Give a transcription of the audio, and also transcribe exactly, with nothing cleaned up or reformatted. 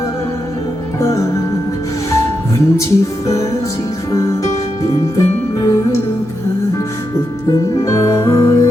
วันที่ฟ้าสีครามเปลี่ยนเป็นฤดูกาลอบอุ่นรอย